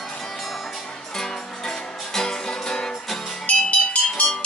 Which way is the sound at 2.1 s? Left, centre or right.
Centre.